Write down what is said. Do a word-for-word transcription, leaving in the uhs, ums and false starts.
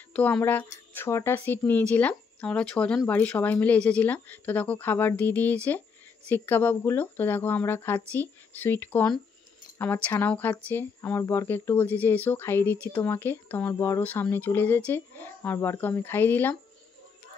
তো আমরা ছটা সিট নিয়েছিলাম, আমরা ছজন বাড়ির সবাই মিলে এসেছিলাম। তো দেখো খাবার দিয়ে দিয়েছে শিক কাবাবগুলো। তো দেখো আমরা খাচ্ছি সুইট কর্ন, আমার ছানাও খাচ্ছে। আমার বরকে একটু বলছি যে এসো খাইয়ে দিচ্ছি তোমাকে। তো আমার বরও সামনে চলে এসেছে, আমার বরকে আমি খাইয়ে দিলাম।